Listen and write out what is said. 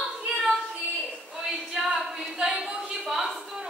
Довгі роки. Ой, дякую, дай Бог і вам здоров'я.